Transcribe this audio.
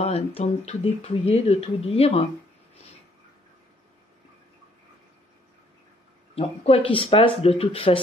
Un temps de tout dépouiller, de tout dire. Non, quoi qu'il se passe, de toute façon.